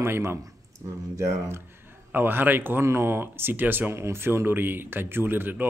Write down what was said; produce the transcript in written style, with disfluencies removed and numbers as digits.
Imam. Jaaraama. Awa, haray ko honno situation on fewndori ka juulirde ɗo?